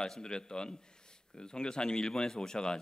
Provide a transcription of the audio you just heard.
말씀드렸던 그 선교사님이 일본에서 오셔가지고.